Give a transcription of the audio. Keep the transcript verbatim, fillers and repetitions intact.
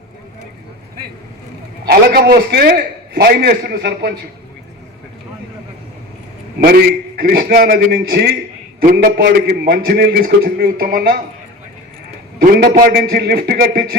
అలకపోస్తే fine వేస్తున్న సర్పంచ్. మరి కృష్ణా నది నుంచి దొండపాడుకి మంచినీళ్ళు తీసుకొచ్చింది మీ ఉత్తమన్న. దొండపాడు నుంచి లిఫ్ట్ కట్టించి.